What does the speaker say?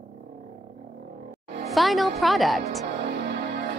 Final product.